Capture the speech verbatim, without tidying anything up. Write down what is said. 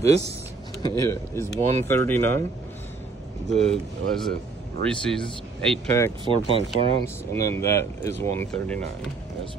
This is one thirty-nine. The, what is it? Reese's eight pack, four point four ounce, and then that is one thirty-nine as